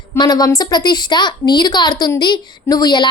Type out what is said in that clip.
మన వంశ ప్రతిష్ట నీరు కారుతుంది. నువ్వు ఎలా